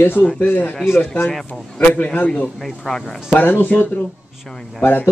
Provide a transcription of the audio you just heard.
Eso ustedes aquí lo están reflejando para nosotros, para